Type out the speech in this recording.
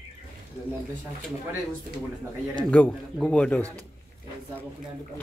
መልበሻቸው ወደ ውስጥ ግቡለት መቀየሪያ ግቡ ግቡ ወደ ውስጥ። እዛ በኩል ያሉ።